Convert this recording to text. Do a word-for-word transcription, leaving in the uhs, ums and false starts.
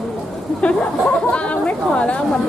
ไม่ขอแล้วเหมือน